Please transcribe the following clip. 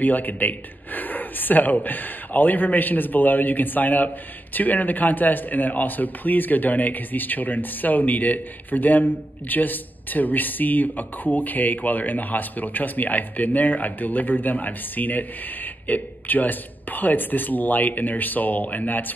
Be like a date. So all the information is below. You can sign up to enter the contest, and then also please go donate because these children so need it. For them just to receive a cool cake while they're in the hospital. Trust me, I've been there, I've delivered them, I've seen it. It just puts this light in their soul, and that's